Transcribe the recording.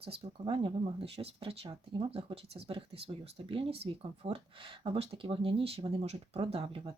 Це спілкування ви могли щось втрачати, і вам захочеться зберегти свою стабільність, свій комфорт, або ж такі вогняніші, вони можуть продавлювати.